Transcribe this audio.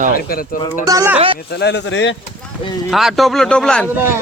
हा, टोपलं टोपला.